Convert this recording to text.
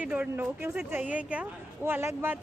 Don't know कि उसे चाहिए क्या, वो अलग बात।